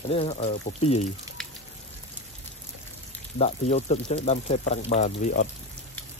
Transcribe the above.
នេះពពាយដាក់ទៅយកទឹកអញ្ចឹងដាំខែប្រាំងបានវាអត់។